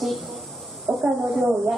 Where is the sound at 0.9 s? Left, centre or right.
Right.